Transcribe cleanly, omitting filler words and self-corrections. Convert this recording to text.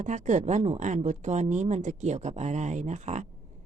ถ้าเกิดว่าหนูอ่านบทกลอนนี้มันจะเกี่ยวกับอะไรนะคะ